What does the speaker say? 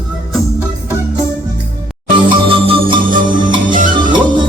ഒന്ന്.